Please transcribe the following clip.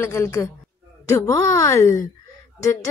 ஆளுங்களுக்கு. டமால்.